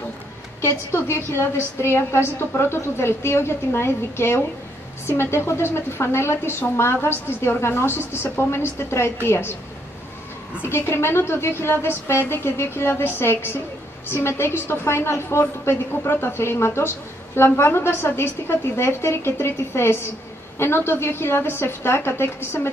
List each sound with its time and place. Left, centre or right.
0.9 s a woman's voice: left
10.6 s a woman's voice: left